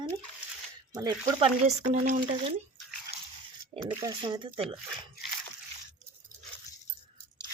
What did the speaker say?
కానీ మళ్ళీ ఎప్పుడు పని చేసుకుంటూనే ఉంటా, కానీ ఎందుకోసం అయితే తెలియదు.